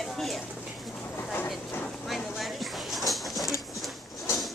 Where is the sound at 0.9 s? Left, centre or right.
Left.